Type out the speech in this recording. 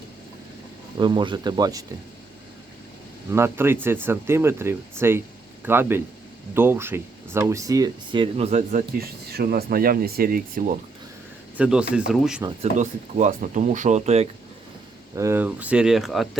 Ви можете бачити, на 30 см цей кабель довший за усі серії, ну, за ті, що у нас наявні серії Xilong. Це досить зручно, це досить класно, тому що то як в серіях АТ.